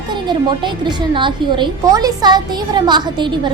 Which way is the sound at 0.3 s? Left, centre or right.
Centre.